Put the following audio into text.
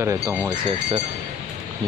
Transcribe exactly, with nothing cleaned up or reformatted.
रहता हूँ ऐसे अक्सर।